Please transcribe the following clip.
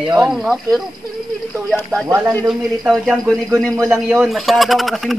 Oo nga, pero may lumilitaw yata dyan. Walang lumilitaw dyan, guni-guni mo lang yon. Masyado ka kasing